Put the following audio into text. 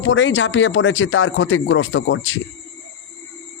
উপরেই ঝাঁপিয়ে পড়েছি, তার ক্ষতিগ্রস্ত করছি।